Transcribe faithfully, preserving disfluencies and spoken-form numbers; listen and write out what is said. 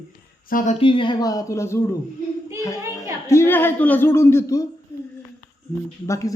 साधा T V आहे बा, तुला जोडू. टीव्ही आहे की आपला? टी व्ही आहे, तुला जोडून देतो. हम्म, बाकी.